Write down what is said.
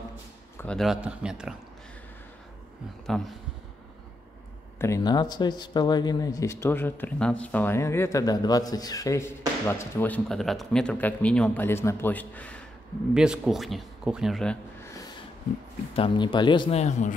Квадратных метра. Там 13,5, здесь тоже 13,5, где-то, да, 26-28 квадратных метров, как минимум полезная площадь. Без кухни. Кухня же там не полезная, мы